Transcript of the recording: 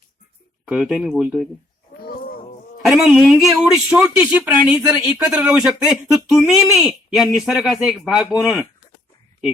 कळतंय मी बोलतोय ते? अरे मग मुंगी एवढी छोटीशी प्राणी जर एकत्र राहू शकते, तर तुम्ही मी या निसर्गाचा एक भाग बनून.